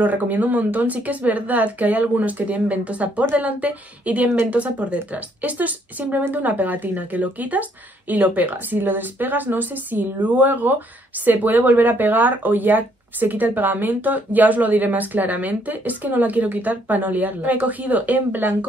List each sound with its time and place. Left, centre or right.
0.0 s speech: right